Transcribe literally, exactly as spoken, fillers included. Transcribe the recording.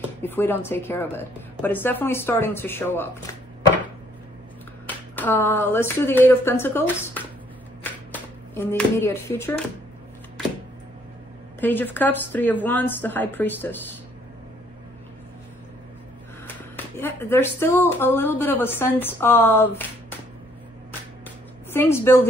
if we don't take care of it. But it's definitely starting to show up. Uh, let's do the Eight of Pentacles in the immediate future. Page of Cups, Three of Wands, the High Priestess. Yeah, there's still a little bit of a sense of things building.